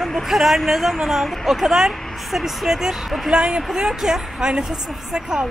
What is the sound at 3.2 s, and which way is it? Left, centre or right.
A woman's voice, centre.